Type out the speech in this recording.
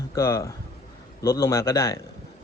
ก็ ลดลงมาก็ได้